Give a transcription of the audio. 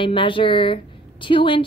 I measure 2